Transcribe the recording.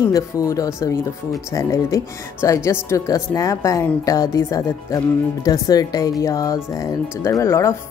The food or serving the foods and everything. So I just took a snap, and these are the dessert areas, and there were a lot of